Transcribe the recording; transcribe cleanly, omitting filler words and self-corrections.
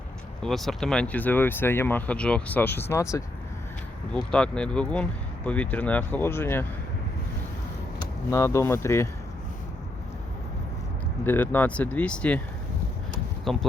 В асортименті з'явився Yamaha Jog SA16, двохтактний двигун, повітряне охолодження. На одометрі 19200.